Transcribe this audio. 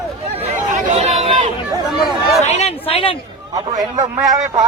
Silent, silent. அப்போ எந்த உண்மையாவே.